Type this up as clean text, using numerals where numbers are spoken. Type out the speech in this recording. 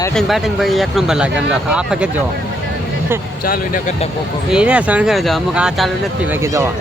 Lighting biting ભાઈ એક number લાગે એમ. આ ફકે જો. ચાલુ ન કરતા કોકો. એને શણગાર જો, અમુક આ ચાલુ નથી, બાકી જો.